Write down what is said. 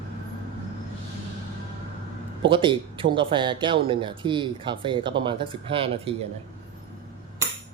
ปกติชงกาแฟแก้วหนึ่งอ่ะที่คาเฟ่ก็ประมาณสัก15 นาทีอะนะ